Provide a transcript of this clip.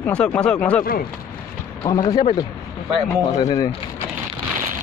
Masuk, masuk, masuk. Oh, masuk siapa itu? Pekmu. Masuk sini.